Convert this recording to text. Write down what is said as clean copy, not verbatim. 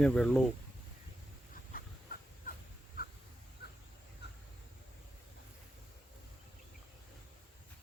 വെള്ളവും.